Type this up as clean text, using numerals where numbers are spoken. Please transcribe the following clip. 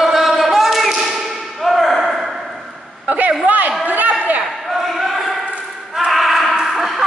Go, go, Mommy! Over. Okay, run! Get up there!